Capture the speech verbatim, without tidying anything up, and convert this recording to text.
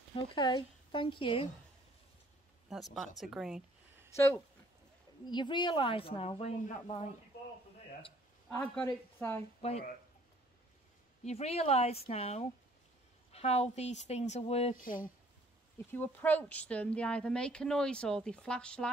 Okay, thank you. That's back to green. So, you've realised now when that light... I've got it, Si. Wait. You've realised now how these things are working. If you approach them, they either make a noise or they flash light.